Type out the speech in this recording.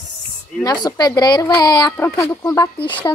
Nosso pedreiro é aprontando com Batista.